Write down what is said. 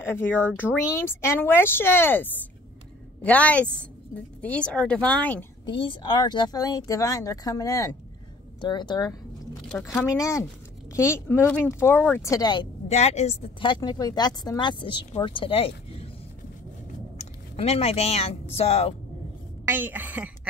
Of your dreams and wishes. Guys, these are divine. These are definitely divine. They're coming in. They're coming in. Keep moving forward today. That is technically, that's the message for today. I'm in my van, so I